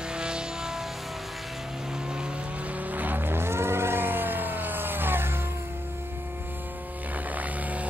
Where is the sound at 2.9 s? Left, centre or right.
Right.